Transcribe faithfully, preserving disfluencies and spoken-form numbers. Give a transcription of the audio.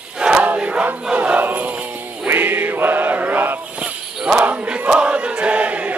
Jolly Rumbelow, we were up long before the day.